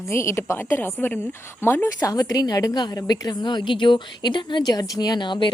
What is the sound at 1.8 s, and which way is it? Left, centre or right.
A woman's voice, left.